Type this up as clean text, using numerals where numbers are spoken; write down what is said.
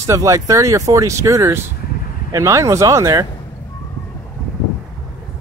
Of like 30 or 40 scooters, and mine was on there.